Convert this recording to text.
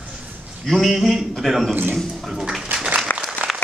유미희 무대 감독님, 그리고.